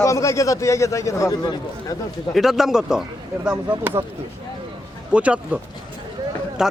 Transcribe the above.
এটার দাম কত? এর দাম হচ্ছে 75। 75।